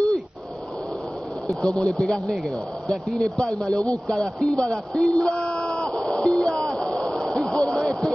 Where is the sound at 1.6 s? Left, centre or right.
Centre.